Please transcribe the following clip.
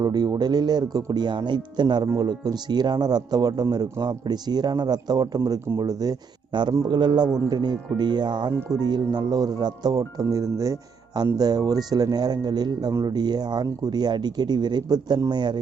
நம்மளுடைய உடலில் இருக்கக்கூடிய அனைத்து நரம்புகளுக்கும் சீரான இரத்த ஓட்டம் இருக்கும். அப்படி சீரான இரத்த ஓட்டம் இருக்கும் பொழுது நரம்புகளெல்லாம் ஒன்றிணையக்கூடிய ஆண்குறியில் நல்ல ஒரு இரத்த ஓட்டம் இருந்து அந்த ஒரு சில நேரங்களில் நம்மளுடைய ஆண்குறி அடிக்கடி விரைப்புத்தன்மை.